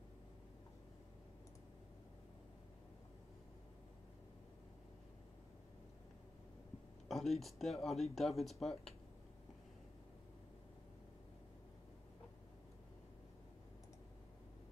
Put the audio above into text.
I need Davids back.